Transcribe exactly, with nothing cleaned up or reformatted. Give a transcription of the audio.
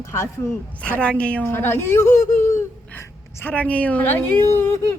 가수. 사랑해요. 사랑해요. 사랑해요. 사랑해요.